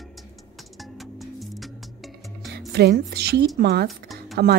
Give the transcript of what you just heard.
Friends, sheet mask हमारे